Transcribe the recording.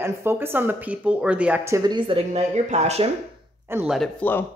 And focus on the people or the activities that ignite your passion and let it flow.